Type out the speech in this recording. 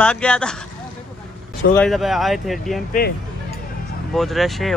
भाग गया था। सो गाइस अब आए थे ATM पे, बहुत रश है।